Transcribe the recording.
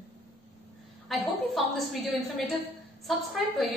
I hope you found this video informative. Subscribe to our